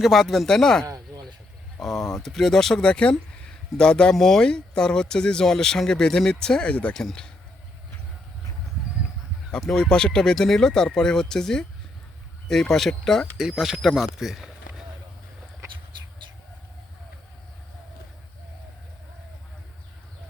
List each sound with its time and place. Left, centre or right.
0.0 s speech: centre
0.9 s chop: right
1.8 s speech: centre
6.9 s speech: centre
9.6 s speech: centre
13.3 s speech: centre